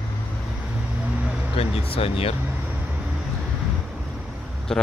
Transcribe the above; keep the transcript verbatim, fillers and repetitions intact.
Кондиционер.